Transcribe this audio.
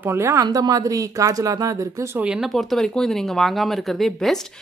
இல்லையா, அந்த மாதிரி காஜலாக தான் இது இருக்குது. ஸோ என்னை பொறுத்த வரைக்கும் இது நீங்கள் வாங்காமல் இருக்கிறதே பெஸ்ட்.